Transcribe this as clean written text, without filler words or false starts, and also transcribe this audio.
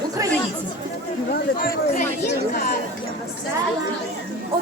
Українці. Українка я весела.